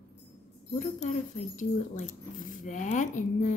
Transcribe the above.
What about if I do it like that and then...